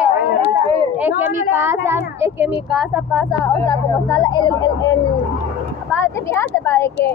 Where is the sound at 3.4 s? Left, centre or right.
Centre.